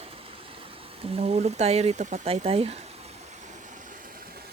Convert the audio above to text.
Kung nahulog tayo rito, patay tayo.